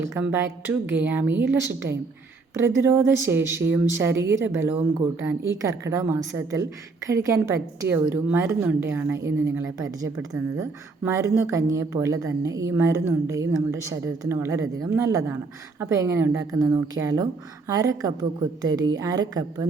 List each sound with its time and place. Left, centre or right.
0.0 s a woman's voice: centre